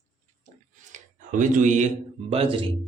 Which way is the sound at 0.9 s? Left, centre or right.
Right.